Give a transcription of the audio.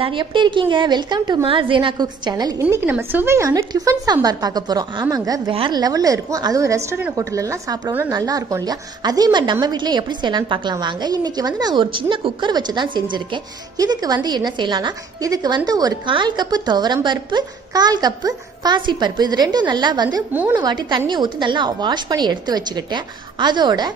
எல்லாரும் எப்படி இருக்கீங்க? Welcome to Maa Zena cooks channel. இன்னைக்கு நம்ம சுவையான டிஃபன் சாம்பார் பார்க்க போறோம். ஆமாங்க, வேற லெவல்ல இருக்கும். அதுவும் ரெஸ்டாரண்ட் ஹோட்டல்லாம் சாப்பிடணும்னா நல்லா இருக்கும் இல்லையா? அதே மாதிரி நம்ம வீட்ல எப்படி செய்யலாம்னு பார்க்கலாம் வாங்க. இன்னைக்கு வந்து நான் ஒரு சின்ன குக்கர் வச்சு தான் செஞ்சிருக்கேன். இதுக்கு வந்து என்ன செய்யலாம்னா, இதுக்கு வந்து ஒரு 1/4 கப்பு துவரம் பருப்பு, 1/4 கப்பு பாசி பருப்பு, இது ரெண்டும் நல்லா வந்து 3 வாட்டி தண்ணி ஊற்றி நல்லா வாஷ் பண்ணி எடுத்து வச்சுக்கிட்டேன். அதோட